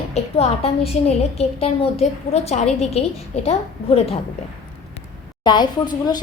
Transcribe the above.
একটু আটা মিশিয়ে নিলে কেকটার মধ্যে পুরো চারিদিকেই এটা ভরে থাকবে। ড্রাই ফ্রুটসগুলো।